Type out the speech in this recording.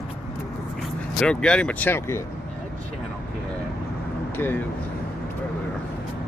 So got him a channel cat. A channel cat. Okay, right there.